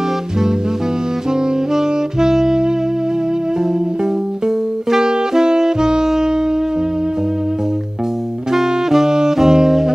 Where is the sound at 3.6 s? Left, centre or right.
Centre.